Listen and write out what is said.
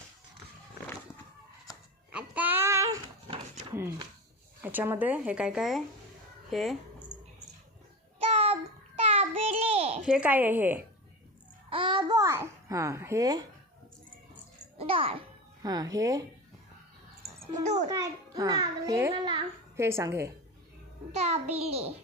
आता. ह्याच्यामध्ये हे काय काय आहे? हे? ताबेले. हे काय आहे हे? बॉल. हां, हे? डॉल. हां, हे? दूध. हां, हे? हे सांग हे. ताबेले.